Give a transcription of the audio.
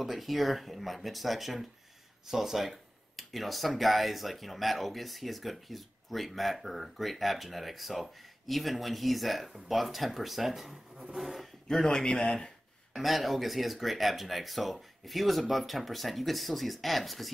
Bit here in my midsection. So it's like, you know, some guys like, you know, Matt Ogus, he has good, he's great Matt or great ab genetics. So even when he's at above 10%, you're annoying me, man. Matt Ogus, he has great ab genetics. So if he was above 10%, you could still see his abs because